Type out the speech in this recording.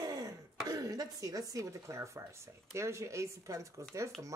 Let's see what the clarifiers say. There's your Ace of Pentacles. There's the